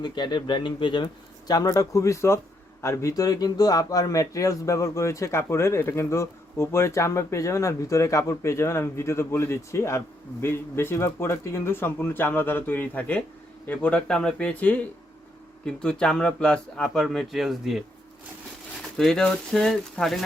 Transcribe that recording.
ক্যাটের branding পেয়ে যাবেন। চামড়াটা খুবই সফট, আর ভিতরে কিন্তু আপার ম্যাটেরিয়ালস ব্যবহার করেছে কাপড়ের। এটা কিন্তু উপরে চামড়া পেয়ে যাবেন আর ভিতরে কাপড় পেয়ে যাবেন, আমি ভিডিওতে বলে দিচ্ছি। আর বেশিরভাগ প্রোডাক্টই কিন্তু সম্পূর্ণ চামড়া দ্বারা তৈরি থাকে। এই প্রোডাক্টটা আমরা পেয়েছি কিন্তু চামড়া প্লাস আপার মেটেরিয়ালস দিয়ে। তো এটা হচ্ছে 39।